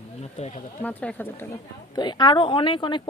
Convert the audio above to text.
মাত্র 1000 টাকা। মাত্র 1000 টাকা। তো আরও অনেক অনেক।